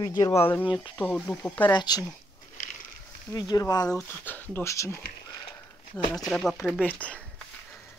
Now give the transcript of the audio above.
Відірвали мені тут одну поперечину. Відірвали отут дощину. Зараз треба прибити.